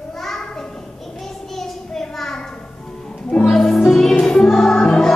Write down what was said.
Лати і пісні співати. Гості.